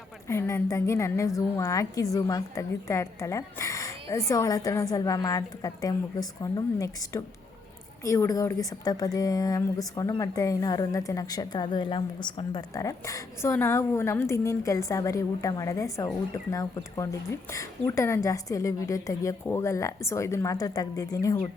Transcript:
And ನನ್ನ ತಂಗಿ ನನ್ನೇ ಝೂಮ್ ಹಾಕಿ ಝೂಮ್ ಹಾಕಿ ತೆಗಿತಾ ಇರ್ತಾಳೆ. ಸೊ ಅವಳ ಹತ್ರ ಸ್ವಲ್ಪ ಮಾತುಕತೆ ಮುಗಿಸ್ಕೊಂಡು, ನೆಕ್ಸ್ಟು ಈ ಹುಡುಗ ಹುಡುಗಿ ಸಪ್ತಪದಿ ಮುಗಿಸ್ಕೊಂಡು, ಮತ್ತು ಇನ್ನು ಅರುಂಧತಿ ನಕ್ಷತ್ರ ಅದು ಎಲ್ಲ ಮುಗಿಸ್ಕೊಂಡು ಬರ್ತಾರೆ. ಸೊ ನಾವು ನಮ್ದು ಇನ್ನೇನು ಕೆಲಸ, ಬರೀ ಊಟ ಮಾಡೋದೆ. ಸೊ ಊಟಕ್ಕೆ ನಾವು ಕುತ್ಕೊಂಡಿದ್ವಿ. ಊಟ ನಾನು ಜಾಸ್ತಿ ಎಲ್ಲೂ ವೀಡಿಯೋ ತೆಗಿಯೋಕ್ಕೆ ಹೋಗಲ್ಲ. ಸೊ ಇದನ್ನು ಮಾತ್ರ ತೆಗ್ದಿದ್ದೀನಿ. ಊಟ.